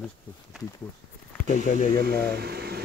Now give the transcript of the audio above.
Estos equipos. Que sale allá en la.